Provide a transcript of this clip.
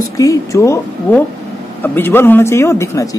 उसकी जो वो विजुअल होना चाहिए और दिखना चाहिए।